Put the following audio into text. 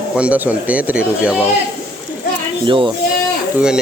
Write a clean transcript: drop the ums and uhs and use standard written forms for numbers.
1533 રૂપિયા ભાવ. જુઓ તુવેરની.